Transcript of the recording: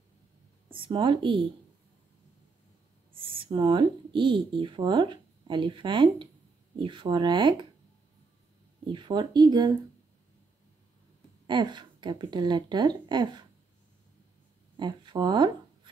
Small e. Small e. E for elephant, E for egg, E for eagle. F, capital letter F. F for